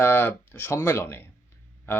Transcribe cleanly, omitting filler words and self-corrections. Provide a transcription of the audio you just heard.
সম্মেলনে।